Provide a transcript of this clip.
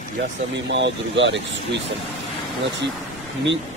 Ja sam imao drugari s koji sam, znači, mi.